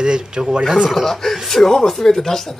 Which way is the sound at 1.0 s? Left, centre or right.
Centre.